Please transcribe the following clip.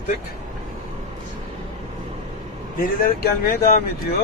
Veriler gelmeye devam ediyor.